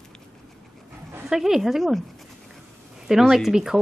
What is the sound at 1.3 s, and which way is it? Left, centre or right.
Speech, centre.